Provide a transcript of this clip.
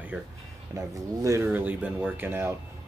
Here, and I've literally been working out.